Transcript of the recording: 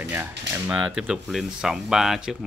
Nhà em tiếp tục lên sóng 3 chiếc.